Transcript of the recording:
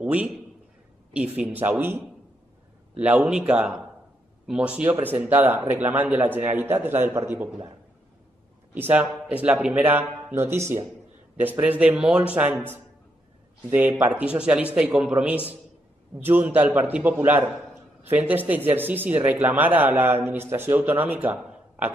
Avui i fins avui, la única moció presentada reclamant de la Generalitat és la del Partit Popular. Eixa és la primera notícia. Després de molts anys de Partit Socialista i Compromís junt al Partit Popular fent aquest exercici de reclamar a l'administració autonòmica.